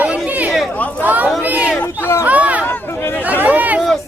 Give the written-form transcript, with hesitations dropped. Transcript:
12, 11, 10, 9.